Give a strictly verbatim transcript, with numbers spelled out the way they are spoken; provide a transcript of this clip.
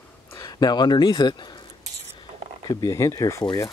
Now underneath it, could be a hint here for you.